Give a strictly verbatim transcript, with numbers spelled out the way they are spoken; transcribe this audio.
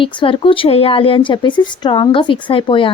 Weeks వరకు చేయాలి అని చెప్పేసి స్ట్రాంగ్గా ఫిక్స్ అయిపోయాను.